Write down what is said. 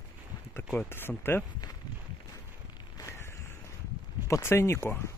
Вот такой вот СНТ. По ценнику.